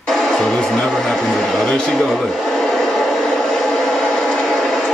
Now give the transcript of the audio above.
So this never happens again. Oh, there she go, look.